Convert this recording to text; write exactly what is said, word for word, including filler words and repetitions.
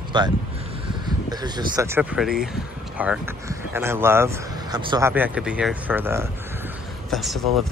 But this is just such a pretty park, and I love, I'm so happy I could be here for the Festival of